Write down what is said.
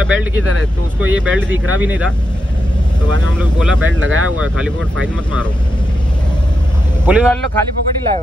Belt किधर है, तो उसको ये बेल्ट दिख रहा भी नहीं था, तो बाद में हम लोग बोला बेल्ट लगाया हुआ है, खाली फोकट फाइन मत मारो। पुलिस वाले लोग खाली फोकट ही लाए।